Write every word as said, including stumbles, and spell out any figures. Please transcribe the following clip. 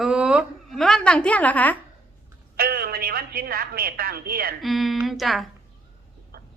โอ้แม่วันตั้งเทียนเหรอคะ เออมื้อนี้วันศีลนับแม่ตั้งเทียน อืมจ้ะ